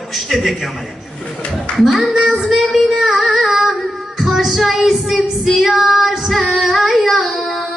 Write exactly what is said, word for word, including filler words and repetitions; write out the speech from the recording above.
Куште декамая. Ман нағз мебинам қошои сибсиёр шая.